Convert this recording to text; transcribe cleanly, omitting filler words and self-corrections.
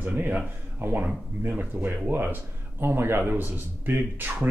Tanzania. I want to mimic the way it was. Oh my God, there was this big